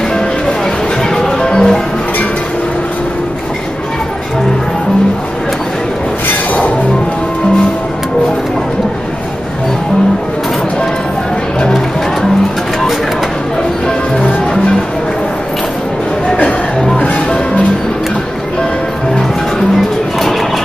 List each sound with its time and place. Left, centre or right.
1.1 s music: centre
13.8 s music: centre
16.4 s music: centre